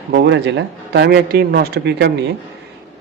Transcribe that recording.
বগুড়া জেলা। তো আমি একটি নষ্ট পিকআপ নিয়ে।